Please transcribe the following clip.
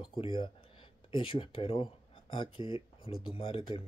Oscuridad. Eshu esperó a que Olodumare terminara.